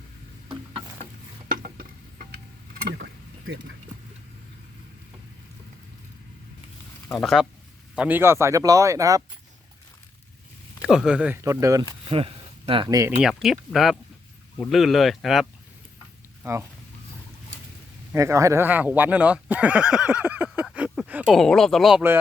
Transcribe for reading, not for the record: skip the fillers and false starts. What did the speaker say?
เดี๋ยวก่อนเปลี่ยนมา เอานะครับ ตอนนี้ก็ใส่เรียบร้อยนะครับ เฮ้ยรถเดิน นี่เงียบกิ๊บนะครับ หมุนลื่นเลยนะครับ เอา ให้ได้5-6 วันนะเนาะ โอ้โหรอบต่อรอบเลย